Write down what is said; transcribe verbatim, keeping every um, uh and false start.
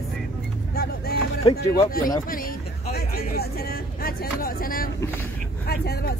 That lot there, Picked you up, you know. twenty. I ten, the lot tenner. I ten, the lot tenner. I ten, the lot.